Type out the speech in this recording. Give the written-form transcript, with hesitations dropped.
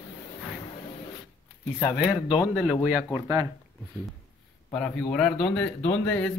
Y saber dónde le voy a cortar. Para figurar dónde es.